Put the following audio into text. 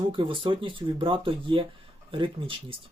Звуки висотність, у вібрато є ритмічність.